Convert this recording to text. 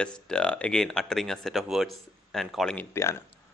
Just again uttering a set of words and calling it dhyana.